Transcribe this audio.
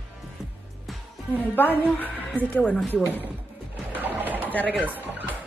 En el baño. Así que bueno, aquí voy. Ya regreso.